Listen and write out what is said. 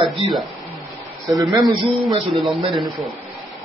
A dit là, c'est le même jour, mais c'est le lendemain d'une fois.